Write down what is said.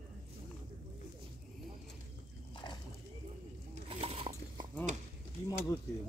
হ্যাঁ, কি মাছ হচ্ছে?